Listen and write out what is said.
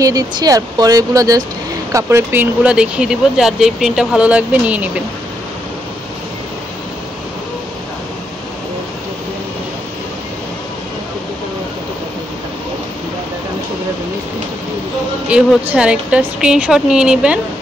দিচ্ছি, আর পরেরগুলো জাস্ট কাপড়ের প্রিন্টগুলো দেখিয়ে দিব, যার যেই প্রিন্টটা ভালো লাগবে নিয়ে নেবেন। এ হচ্ছে আরেকটা স্ক্রিনশট নিয়ে নেবেন।